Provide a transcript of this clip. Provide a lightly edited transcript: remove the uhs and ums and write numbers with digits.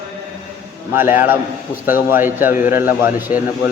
മലയാളം പുസ്തകം വായിച്ച വിവരമുള്ള ബാലുശ്ശേരിനെ പോലെ.